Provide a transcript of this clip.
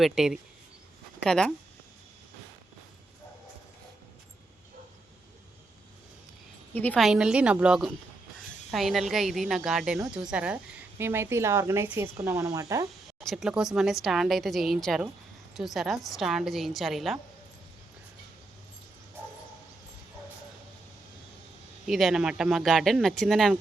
పెట్టేది కదా. ఇది ఫైనల్లీ నా బ్లాగ్. ఫైనల్గా ఇది నా గార్డెను. చూసారా, మేమైతే ఇలా ఆర్గనైజ్ చేసుకున్నాం అనమాట. చెట్ల కోసం అనే స్టాండ్ అయితే చేయించారు. చూసారా, స్టాండ్ చేయించారు ఇలా. ఇదే అనమాట మా గార్డెన్. నచ్చిందని.